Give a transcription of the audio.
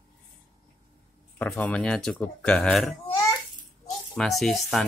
Performanya cukup gahar, masih standar.